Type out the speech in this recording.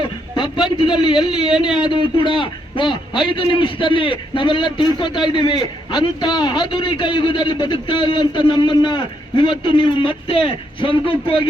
ಪ್ರಪಂಚದಲ್ಲಿ ಎಲ್ಲಿ ಏನೇ ಆದರೂ ಕೂಡ 5 ನಿಮಿಷದಲ್ಲಿ ನಾವೆಲ್ಲ ತಿಳ್ಕೊತಾ ಇದ್ದೀವಿ. ಅಂತ ಆಧುನಿಕ ಯುಗದಲ್ಲಿ ಬದುಕ್ತಾ ಇರುವಂತ ನಮ್ಮನ್ನ ಇವತ್ತು ನೀವು ಮತ್ತೆ ಸ್ವರ್ಗಕ್ಕೆ ಹೋಗಿ.